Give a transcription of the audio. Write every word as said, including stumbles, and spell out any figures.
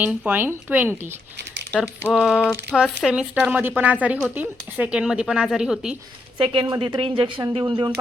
Nine point twenty. तर first सेमिस्टरमध्ये पण आजारी होती, सेकंडमध्ये पण आजारी होती. सेकंडमध्ये तर इंजेक्शन देऊन देऊन.